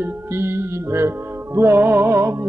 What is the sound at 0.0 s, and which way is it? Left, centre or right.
Music, right.